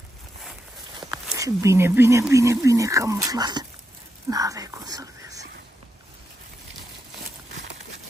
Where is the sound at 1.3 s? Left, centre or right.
Centre.